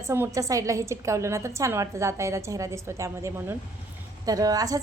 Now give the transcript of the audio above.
समोरच्या साईडला हे चिटकावलं ना तर छान वाटतं, जाता येता चेहरा दिसतो त्यामध्ये म्हणून. तर अशाच.